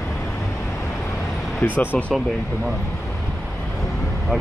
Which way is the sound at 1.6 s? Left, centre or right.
Left.